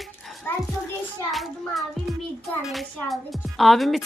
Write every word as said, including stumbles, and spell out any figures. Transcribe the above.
Ben çok eşya aldım. Abim bir tane eşya aldı. Abim bir